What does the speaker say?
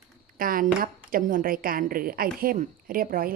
การนับจำนวนรายการหรือ item เรียบร้อย